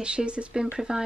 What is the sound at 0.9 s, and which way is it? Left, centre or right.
Speech, right.